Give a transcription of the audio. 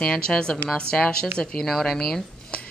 Sanchez of mustaches, if you know what I mean.